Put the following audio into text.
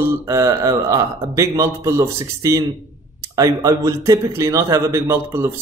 A big multiple of 16. I will typically not have a big multiple of